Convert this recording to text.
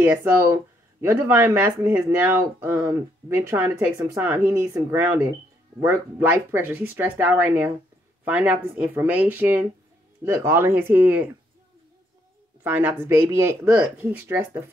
Yeah, so your divine masculine has now been trying to take some time. He needs some grounding. Work, life pressures. He's stressed out right now. Find out this information. Look, all in his head. Find out this baby ain't. Look, he's stressed the